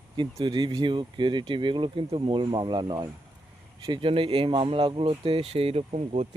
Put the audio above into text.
কিন্তু review, curative এগুলো কিন্তু মূল মামলা নয়। সেই জন্য এই মামলাগুলোতে সেই রকম গতি।